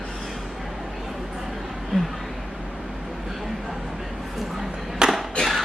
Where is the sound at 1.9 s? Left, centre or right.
Centre.